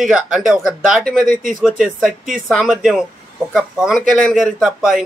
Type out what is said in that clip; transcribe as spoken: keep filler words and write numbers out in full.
అంటే ఒక దాటి మీద తీసుకొచ్చే శక్తి సామర్థ్యం ఒక పవన్ కళ్యాణ్ గారికి తప్ప.